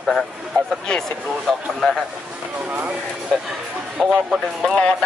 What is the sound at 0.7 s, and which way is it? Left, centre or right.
Speech, centre.